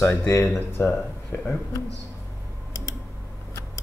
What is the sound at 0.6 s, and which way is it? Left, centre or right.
Speech, left.